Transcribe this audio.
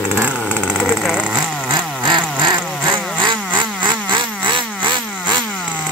그렇죠.